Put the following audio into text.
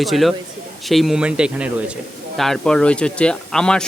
হয়েছিল, সেই মুমেন্টটা এখানে রয়েছে। তারপর রয়েছে হচ্ছে আমার।